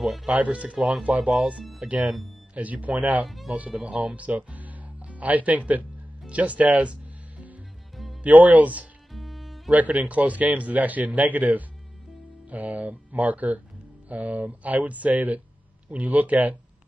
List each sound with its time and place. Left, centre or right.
0.0 s speech: centre
0.3 s a man's voice: right
3.5 s music: right
7.9 s music: centre
8.2 s a man's voice: right
9.1 s music: centre
9.7 s a man's voice: right